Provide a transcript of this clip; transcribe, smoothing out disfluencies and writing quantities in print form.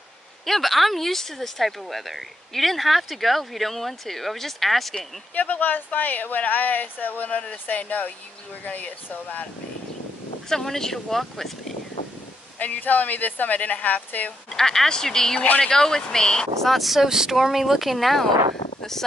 Yeah, but I'm used to this type of weather. You didn't have to go if you didn't want to. I was just asking. Yeah, but last night when I said wanted to say no, you were going to get so mad at me. Because I wanted you to walk with me. And you're telling me this time I didn't have to? I asked you, do you want to go with me? It's not so stormy looking now. The sun.